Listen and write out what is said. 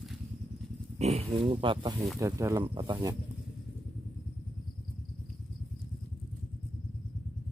Ini patah, ini dari dalam patahnya.